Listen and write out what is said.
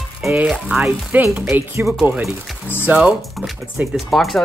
I think, a cubicle hoodie. So let's take this box out.